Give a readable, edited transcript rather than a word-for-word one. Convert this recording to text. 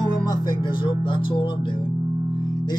Moving my fingers up, that's all I'm doing.